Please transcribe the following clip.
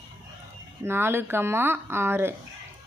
4, 6.